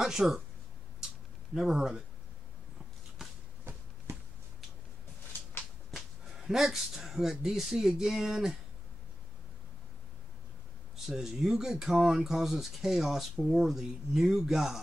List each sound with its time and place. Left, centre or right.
0.0 s speech: centre
1.7 s speech: centre
4.1 s a sound: right
5.9 s speech: centre
11.1 s speech: centre